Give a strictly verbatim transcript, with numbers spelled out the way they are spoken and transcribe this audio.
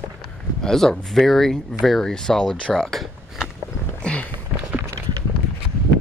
This is a very, very solid truck.